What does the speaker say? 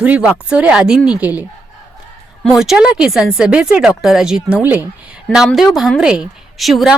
वाकचौरे आदींनी केले. मोर्चाला किसान सभेचे डॉक्टर अजित नवले, नामदेव भांगरे, शिवराम.